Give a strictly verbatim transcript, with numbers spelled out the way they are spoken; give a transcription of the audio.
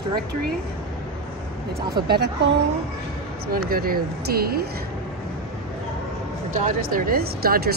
Directory. It's alphabetical. So we want to go to D for Dodgers. There it is. Dodgers.